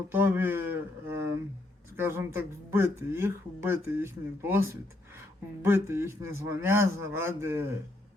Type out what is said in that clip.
Готові, скажімо так, вбити їх, вбити їхній досвід, вбити їхнє звання заради.